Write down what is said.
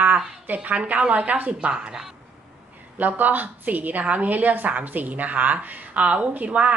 7,990 บาทอะ แล้วก็สีนะคะมีให้เลือก 3 สีนะคะ อุ้มคิดว่า